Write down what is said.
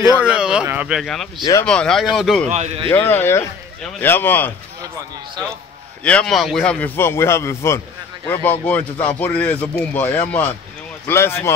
Yeah, man. I beg, I Yeah, man. How y'all doing? You alright, yeah? Yeah, man. Good one, yourself? Yeah, man. We're having fun. We're having fun. We're about going to town. Put it here as a boomba. Yeah, man. Bless, man.